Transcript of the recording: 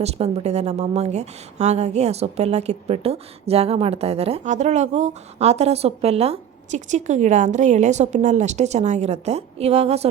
Interest ಬಂದ್ಬಿಟ್ಟಿದೆ ನಮ್ಮಮ್ಮಂಗೆ. ಹಾಗಾಗಿ ಆ ಸೊಪ್ಪೆಲ್ಲ ಕಿತ್ಬಿಟ್ಟು ಜಾಗ ಮಾಡ್ತಾ ಇದ್ದಾರೆ. ಅದರೊಳಗೂ ಆ ಥರ ಸೊಪ್ಪೆಲ್ಲ ಚಿಕ್ಕ ಚಿಕ್ಕ ಗಿಡ, ಅಂದರೆ ಎಳೆ ಸೊಪ್ಪಿನಲ್ಲಿ ಅಷ್ಟೇ ಚೆನ್ನಾಗಿರುತ್ತೆ. ಇವಾಗ.